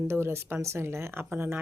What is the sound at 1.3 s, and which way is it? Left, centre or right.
Speech, right.